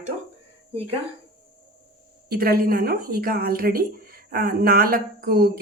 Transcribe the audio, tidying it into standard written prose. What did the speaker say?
ಈಗ ಇದರಲ್ಲಿ ನಾನು ಈಗ ಆಲ್ರೆಡಿ 4.